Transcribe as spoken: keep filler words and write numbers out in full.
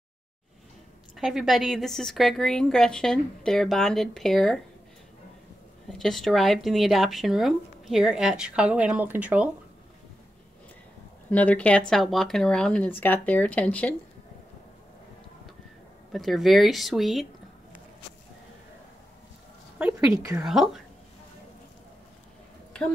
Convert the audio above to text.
Hi everybody, this is Gregory and Gretchen. They're a bonded pair. I just arrived in the adoption room here at Chicago Animal Control. Another cat's out walking around and it's got their attention. But they're very sweet. Hi, pretty girl. Come.